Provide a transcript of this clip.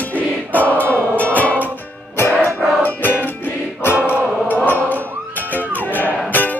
People, we're broken people. Yeah.